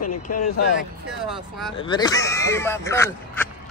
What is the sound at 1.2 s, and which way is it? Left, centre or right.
Speech, centre.